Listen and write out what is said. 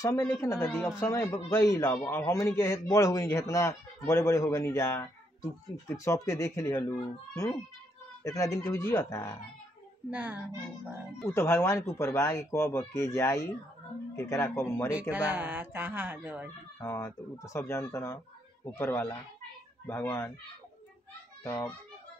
समय नहीं ना दादी, अब समय गईल। अब हमनी के बड़ हो गनी, इतना बड़े बड़े हो गनी जा, तू सबके देख लिहलू। इतना दिन केहू जियता? ना हो बाबू। उ तो भगवान के ऊपर बा कि कब के जाई, केकरा कब मरे के बा। कहाँ रही। हाँ, तो उ तो सब जानता ना ऊपर वाला भगवान। तो।